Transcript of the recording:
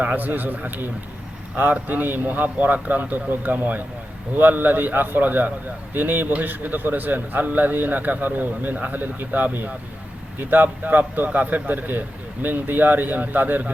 আজিজুল হাকিম, আর তিনি মহাপরাক্রান্ত প্রজ্ঞাময়। হুয়াল্লাযী আখরাজা, তিনি বহিষ্কৃত করেছেন, আল্লাযীনা কাফারু মিন আহলিল কিতাবি, কিতাব প্রাপ্ত কাফেরদেরকে, মিন দিয়ারিহিম, তাদের।